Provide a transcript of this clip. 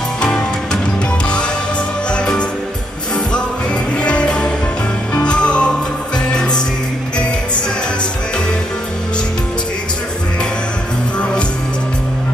Flowing hair, oh, fancy ain't as fair. She takes her fan and throws it.